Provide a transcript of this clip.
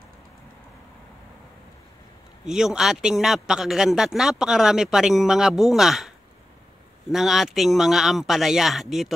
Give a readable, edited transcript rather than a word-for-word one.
Yung ating napakaganda at napakarami pa ring mga bunga ng ating mga ampalaya dito.